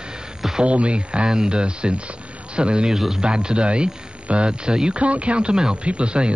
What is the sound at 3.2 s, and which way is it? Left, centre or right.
Speech, right.